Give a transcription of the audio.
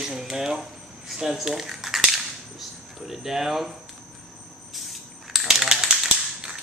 In the mail, stencil. Just put it down. Oh, wow.